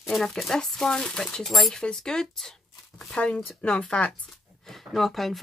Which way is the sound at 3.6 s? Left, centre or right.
Left.